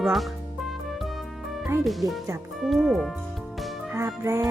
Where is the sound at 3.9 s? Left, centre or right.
Right.